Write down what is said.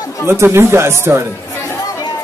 Let the new guy start it.